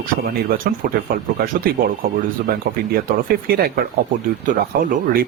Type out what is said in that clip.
লোকসভা নির্বাচন ভোটের ফল প্রকাশ হতেই বড় খবর। Reserve bank of ইন্ডিয়ার তরফে ফের একবার অপরিবর্তিত রাখা হলো।